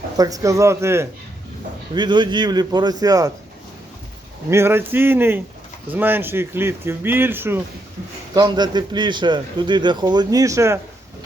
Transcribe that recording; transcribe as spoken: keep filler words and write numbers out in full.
Так сказати, відгодівлі поросят міграційний, з меншої клітки в більшу, там, де тепліше, туди, де холодніше.